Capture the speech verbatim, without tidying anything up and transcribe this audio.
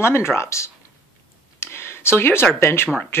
Lemon drops. So here's our benchmark.